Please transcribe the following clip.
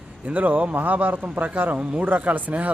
ఇందులో మహాభారతం ప్రకారం 3 రకాల స్నేహాలు.